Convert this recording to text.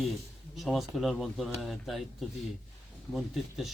সমাজ কল্যাণ মন্ত্রণালয়ের দায়িত্ব দিয়ে মন্ত্রিত্বের।